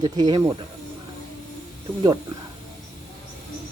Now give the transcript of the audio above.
จะเทให้หมดอะ ทุกหยด